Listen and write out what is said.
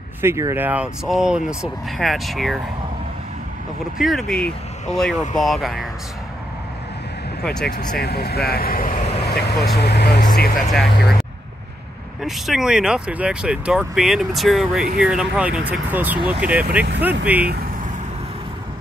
Figure it out. It's all in this little patch here of what appear to be a layer of bog irons. I'll probably take some samples back, take a closer look at those, see if that's accurate. Interestingly enough, there's actually a dark band of material right here, and I'm probably going to take a closer look at it, but it could be